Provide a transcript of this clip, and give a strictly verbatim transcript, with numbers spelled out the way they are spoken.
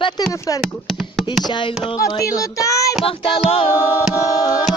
Петине ферку. І шайло Отилотай, Бахтало.